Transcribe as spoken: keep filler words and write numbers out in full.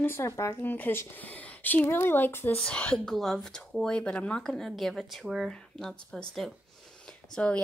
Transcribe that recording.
Gonna start barking because she really likes this glove toy, but I'm not gonna give it to her. I'm not supposed to. So yeah.